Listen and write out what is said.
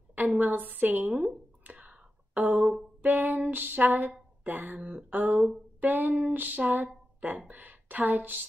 And we'll sing, open, shut them, open, shut them, touch